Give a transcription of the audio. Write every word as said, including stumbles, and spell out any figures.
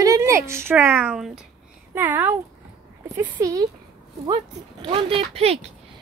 The next round. Now, if you see, what one they pick?